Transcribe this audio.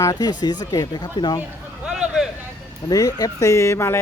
มาที่ศรีสะเกษนะครับพี่น้อง วันนี้ FC มาแล้ว